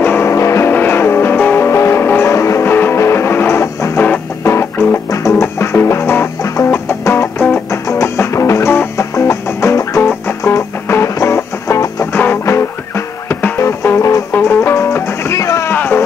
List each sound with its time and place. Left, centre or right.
0.0 s music: left
0.3 s music: left
0.7 s music: left
1.7 s music: left
15.7 s music: left